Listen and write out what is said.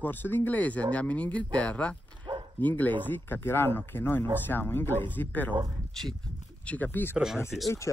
Corso d'inglese, andiamo in Inghilterra, gli inglesi capiranno che noi non siamo inglesi, però ci capiscono. Però ci capiscono.